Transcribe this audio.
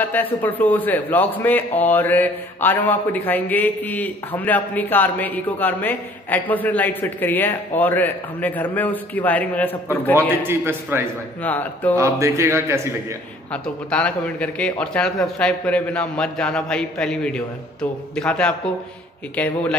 आता है super flows vlogs में, और आज हम आपको दिखाएंगे कि हमने अपनी कार में, इको कार में atmosphere light fit करी है और हमने घर में उसकी वायरिंग वगैरह सब कुछ और बहुत ही चीपेस्ट प्राइस में। हाँ, तो आप देखिएगा कैसी लगी है। हाँ, तो बताना कमेंट करके, और चैनल को सब्सक्राइब करे बिना मत जाना भाई, पहली वीडियो है। तो दिखाते हैं आपको कि क्या वो।